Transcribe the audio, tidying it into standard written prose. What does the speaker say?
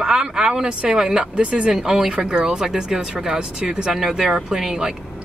I want to say, like, no, this isn't only for girls, like this goes for guys too, because I know there are plenty like